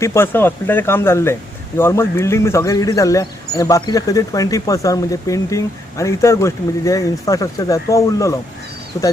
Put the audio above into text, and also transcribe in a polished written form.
80% हॉस्पिटलाचें काम जाल्लें, म्हणजे ऑलमोस्ट बिल्डींग बी सगळें रेडी जाल्लें आनी बाकीचे खंय 20% म्हणजे पेंटींग आनी इतर गोश्टी, म्हणजे जे इन्फ्रास्ट्रक्चर जाय तो उरलेलो. सो.